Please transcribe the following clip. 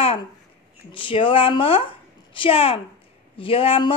J-A-M, jam. Y-A-M.